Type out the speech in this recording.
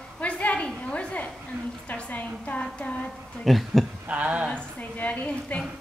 Where's Daddy? And where's it? And he starts saying, da, da, da. He wants to say Daddy, I think.